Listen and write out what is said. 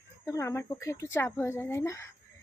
তখন আমার পক্ষে একটু চাপ হয়ে যায়, তাই না?